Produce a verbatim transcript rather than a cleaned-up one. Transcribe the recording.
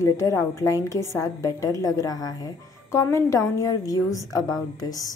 Glitter outline के साथ better लग रहा है। Comment down your views about this.